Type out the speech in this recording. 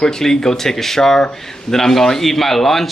Quickly go take a shower, then I'm gonna eat my lunch.